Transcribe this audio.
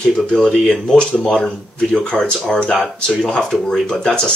Capability, and most of the modern video cards are that, so you don't have to worry, but that's a